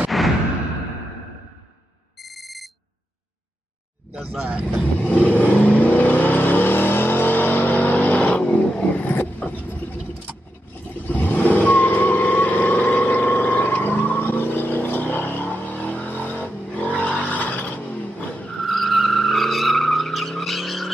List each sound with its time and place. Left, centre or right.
0.1 s a sound: centre
2.2 s ringtone: centre
4.1 s speech: right
5.3 s vehicle: left
9.1 s vehicle: left
11.1 s vehicle: left
18.6 s vehicle: centre